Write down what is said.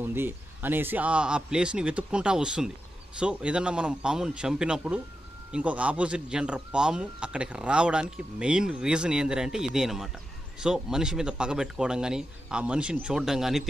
ఉంది అనేసి ఆ ప్లేస్ని వెతుక్కుంటా వస్తుంది. సో ఏదన్నా మనం పాముని చంపినప్పుడు ఇంకొక ఆపోజిట్ జెండర్ పాము అక్కడికి రావడానికి మెయిన్ రీజన్ ఏంటంటే ఇదే అనమాట. సో మనిషి మీద పగబెట్టుకోవడం కానీ, ఆ మనిషిని చూడడం కానీ.